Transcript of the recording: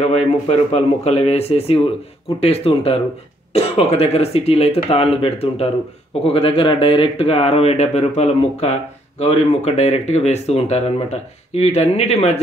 20, 30 రూపాయల ముక్కలు వేసేసి కుట్టేస్తూ ఉంటారు. ఒక దగ్గర సిటీలో అయితే తాళ్ళు పెడుతుంటారు. ఒక్కొక్క దగ్గర డైరెక్ట్గా 60, 70 రూపాయల ముక్క, గౌరీ ముక్క డైరెక్ట్గా వేస్తూ ఉంటారు అనమాట. వీటన్నిటి మధ్య.